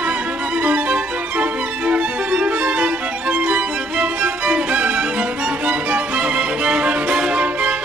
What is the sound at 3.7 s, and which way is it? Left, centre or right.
Music, right.